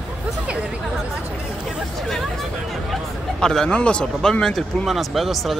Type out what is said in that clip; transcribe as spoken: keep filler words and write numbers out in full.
Posso chiedervi cosa è successo? Guarda, non lo so, probabilmente il pullman ha sbagliato strada.